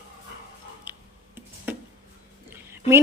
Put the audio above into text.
ಮೀನು.